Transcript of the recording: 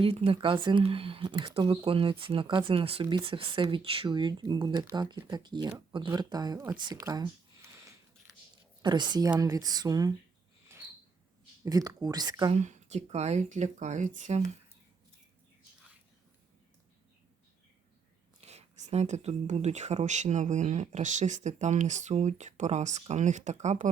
Дають накази, хто виконує ці накази, на собі це все відчують. Буде так і так є. Одвертаю, відсікаю. Росіян від Сум, від Курська тікають, лякаються. Знаєте, тут будуть хороші новини. Рашисти там несуть поразка. У них така